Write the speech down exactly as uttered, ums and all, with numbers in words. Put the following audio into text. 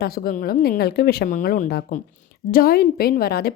അസുഖങ്ങളും നിങ്ങൾക്ക് വിഷമങ്ങൾ ഉണ്ടാക്കും. ജോയിൻറ്റ് പെയിൻ വരാതെ.